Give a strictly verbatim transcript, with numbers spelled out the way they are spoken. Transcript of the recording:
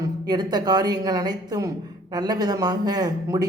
எடுத்த காரியங்கள் அனைத்தும் நல்ல விதமாக முடி.